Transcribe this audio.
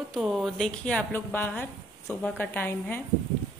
तो देखिए आप लोग बाहर सुबह का टाइम है।